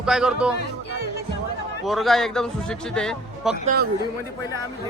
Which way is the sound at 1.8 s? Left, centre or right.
Centre.